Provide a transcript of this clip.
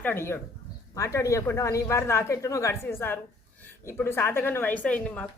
మాట్లాడియ్యాడు. మాట్లాడియకుండా అని వారి దాకెట్టునో గడిచింది సారు. ఇప్పుడు సాతకన్న వయసు అయింది మాకు.